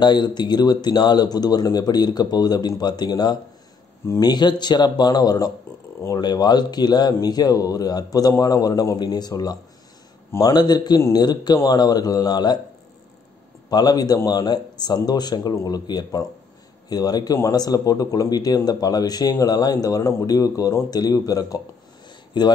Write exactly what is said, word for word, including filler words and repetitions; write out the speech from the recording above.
ரெண்டாயிரத்தி இருபத்தி நாலு புது வருடம் எப்படி இருக்க போகுது அப்படின்னு பார்த்தீங்கன்னா, மிகச்சிறப்பான வருடம். உங்களுடைய வாழ்க்கையில் மிக ஒரு அற்புதமான வருடம் அப்படின்னே சொல்லலாம். மனதிற்கு நெருக்கமானவர்களால் பலவிதமான சந்தோஷங்கள் உங்களுக்கு ஏற்படும். இது வரைக்கும் மனசில் போட்டு குழம்பிகிட்டே இருந்த பல விஷயங்களெல்லாம் இந்த வருடம் முடிவுக்கு வரும், தெளிவு பிறக்கும். இது.